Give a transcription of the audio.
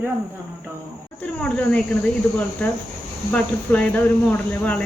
വന്നതാണ് കേട്ടോ. അടുത്തൊരു മോഡൽ വന്നേക്കണത് ഇതുപോലത്തെ ബട്ടർഫ്ലൈയുടെ ഒരു മോഡൽ വള.